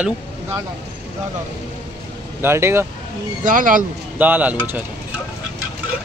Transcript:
आलू? दाल आलू। डालडे का? दाल आलू। दाल आलू, अच्छा।